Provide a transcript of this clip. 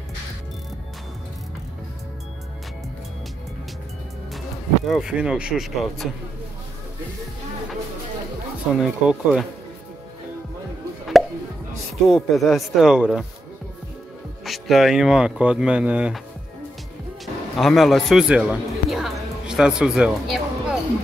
Evo finog šuškavca. Samo ne koliko je. 150 eura. Šta ima kod mene? Amela si uzela? Ja. Šta si uzela?